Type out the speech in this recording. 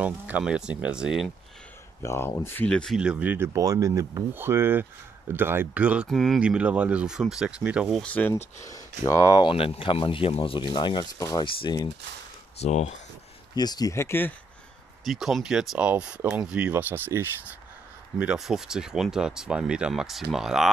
Kann man jetzt nicht mehr sehen. Ja, und viele, viele wilde Bäume, eine Buche, drei Birken, die mittlerweile so 5, 6 Meter hoch sind. Ja, und dann kann man hier mal so den Eingangsbereich sehen. So, hier ist die Hecke. Die kommt jetzt auf irgendwie, was weiß ich, 1,50 Meter runter, 2 Meter maximal.